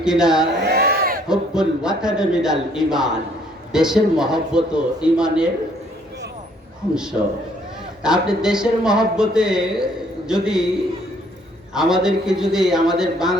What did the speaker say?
কিনা? হুব্বুল ওয়াতান মিনাল ঈমান, দেশের মহব্বত ইমানের অংশ। তা আপনি দেশের মহব্বতে যদি আমাদেরকে যদি আমাদের বাংলা।